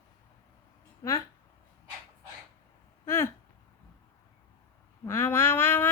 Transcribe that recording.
มา มา มา มา มา